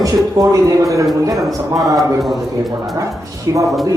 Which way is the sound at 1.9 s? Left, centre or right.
Centre.